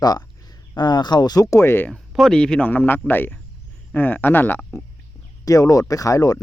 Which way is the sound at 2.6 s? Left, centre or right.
Left.